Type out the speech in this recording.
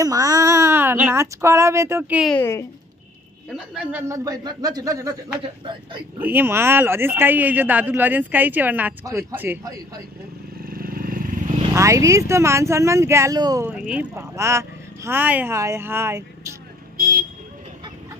মা নাচ করাবে তোকে। এ মা লজেন্স খাই, এই যে দাদু লজেন্স খাইছে, এবার নাচ করছে। আইরিস তো মান সম্মান গেল। এই বাবা, হায় হায় হায়।